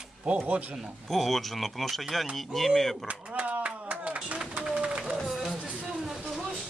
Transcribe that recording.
Погоджено. Погоджено, потому что я не имею права. Щодо стосовно того,